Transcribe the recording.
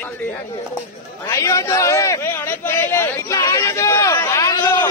Ayo tuh,